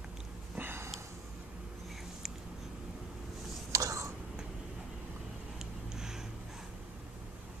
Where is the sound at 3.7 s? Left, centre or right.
Right.